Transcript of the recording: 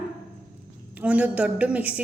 ಒಂದು ದೊಡ್ಡ ಮಿಕ್ಸಿ.